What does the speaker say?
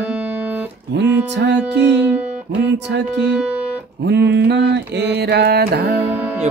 हुन्छ कि हुन्छ कि हुन्न ए राधा। यो।